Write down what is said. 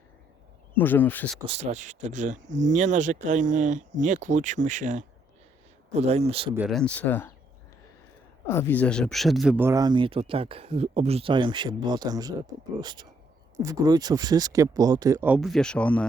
Możemy wszystko stracić, także nie narzekajmy, nie kłóćmy się, podajmy sobie ręce. A widzę, że przed wyborami to tak obrzucają się błotem, że po prostu w Grójcu wszystkie płoty obwieszone.